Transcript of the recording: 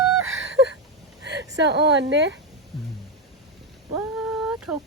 สะอ่อนเด้ ว้าโถ